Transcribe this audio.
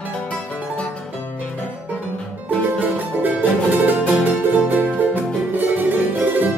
(no speech)